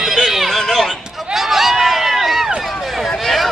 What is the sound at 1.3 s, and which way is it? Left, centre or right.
Run, centre.